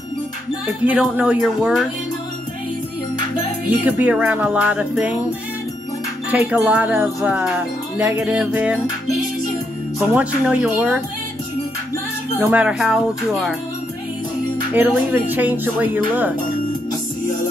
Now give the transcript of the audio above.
If you don't know your worth, you could be around a lot of things, take a lot of negative in. But once you know your worth, no matter how old you are, it'll even change the way you look.